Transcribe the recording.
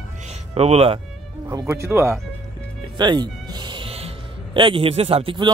Vamos lá. Vamos continuar. É isso aí. É, guerreiro, você sabe, tem que fazer.